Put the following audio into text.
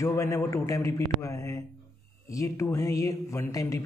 जो 1 है वो 2 टाइम रिपीट हुआ है, ये 2 है ये 1 टाइम रिपीट।